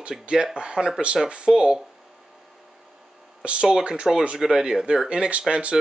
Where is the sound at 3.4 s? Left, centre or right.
Right; by 5.0 s centre.